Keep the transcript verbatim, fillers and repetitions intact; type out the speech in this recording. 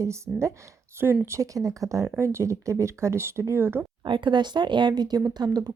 İçerisinde suyunu çekene kadar öncelikle bir karıştırıyorum. Arkadaşlar, eğer videomu tam da bu